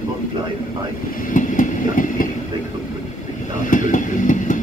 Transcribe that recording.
Von Gleis 1, ICE 56 nach Schöffen.